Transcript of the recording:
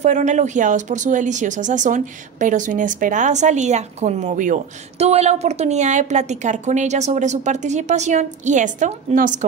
Fueron elogiados por su deliciosa sazón, pero su inesperada salida conmovió. Tuve la oportunidad de platicar con ella sobre su participación y esto nos